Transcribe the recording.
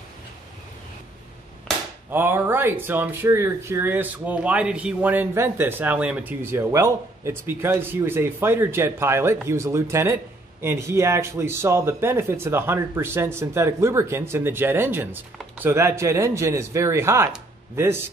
All right, so I'm sure you're curious, well, why did he want to invent this, Al Amatuzio? Well, it's because he was a fighter jet pilot, he was a lieutenant, and he actually saw the benefits of the 100% synthetic lubricants in the jet engines. So that jet engine is very hot. This